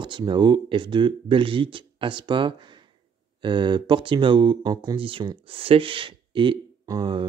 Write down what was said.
Portimao, F2, Belgique, à Spa, Portimao en conditions sèches et